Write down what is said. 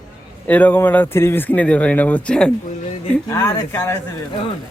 এরকম একটা three piece কিনে দিতে পারি না, বুঝছেন? আরে কারা।